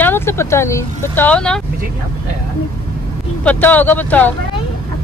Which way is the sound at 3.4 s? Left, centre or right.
Centre.